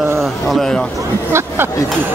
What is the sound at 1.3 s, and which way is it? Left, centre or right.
Speech, right.